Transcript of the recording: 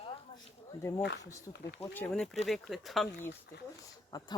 Димок щось тут не хоче. Вони привикли там їсти, а там.